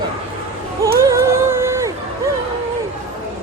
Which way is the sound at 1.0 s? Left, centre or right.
Centre.